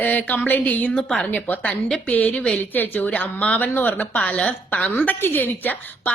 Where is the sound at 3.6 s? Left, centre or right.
Left.